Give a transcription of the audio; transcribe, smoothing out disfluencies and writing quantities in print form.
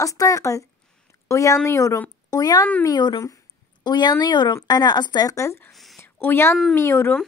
أستيقظ. Uyanıyorum. Uyanmıyorum. Uyanıyorum. أنا أستيقظ. Uyanmıyorum.